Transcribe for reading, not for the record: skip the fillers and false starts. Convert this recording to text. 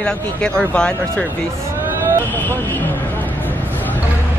Nilang ticket or van or service.